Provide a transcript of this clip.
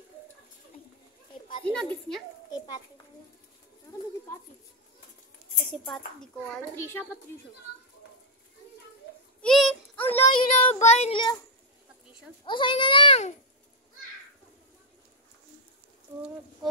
Ay, kay Pati. Hinagis niya? Kay Pati na lang. Ano ba si Pati? Kasi Pati, di ko alam. Patricia, Patricia. Eh, ang layo na bahay nila. Patricia? O, sa'yo na lang.